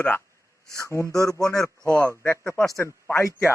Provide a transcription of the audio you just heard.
সুন্দরবনের ফল দেখতে পাচ্ছেন, পাইকা।